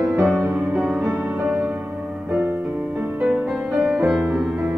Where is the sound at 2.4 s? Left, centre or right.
Right.